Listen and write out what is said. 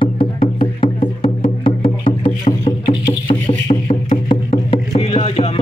Y la llama.